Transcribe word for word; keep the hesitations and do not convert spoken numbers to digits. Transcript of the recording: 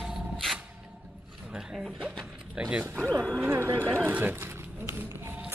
Okay. Thank you. Thank you. You're welcome. You have a great day. You too. Thank you.